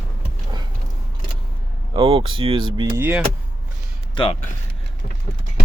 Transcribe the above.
AUX USB є. Так.